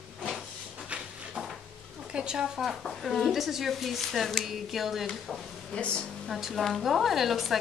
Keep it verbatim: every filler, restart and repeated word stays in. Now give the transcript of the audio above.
Okay, Chafa, uh, this is your piece that we gilded Yes. not too long ago, and it looks like.